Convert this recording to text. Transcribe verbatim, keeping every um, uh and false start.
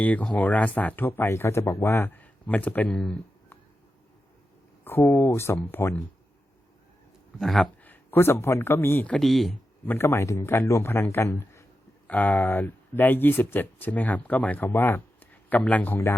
โหราศาสตร์ทั่วไปเขาจะบอกว่ามันจะเป็น คู่สมพล นะครับ คู่สมพลก็มีก็ดี มันก็หมายถึงการรวมพลังกัน ได้ ยี่สิบเจ็ด ใช่ไหมครับ ก็หมายความว่ากำลังของดาว